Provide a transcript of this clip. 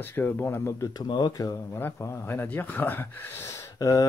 Parce que bon, la mob de Tomahawk, voilà quoi, rien à dire, quoi.